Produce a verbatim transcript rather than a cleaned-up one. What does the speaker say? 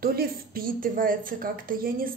То ли впитывается как-то, я не знаю.